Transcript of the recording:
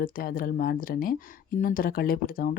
ಅದರಲ್ಲಿ ಮಾಡಿದ್ರೇ. ಇನ್ನೊಂದು ಥರ ಕಡಲೆಪುರಿ ತೊಗೊಂಡ್ರೆ.